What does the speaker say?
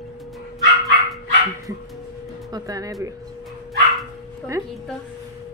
¿O está nervioso? Poquito.